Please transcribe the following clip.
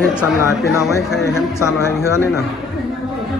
Chăn lai ꞌpi ꞌnọng ới, khay hên chăn ꞌhêng ꞌhướn ꞌnị ꞌnớ.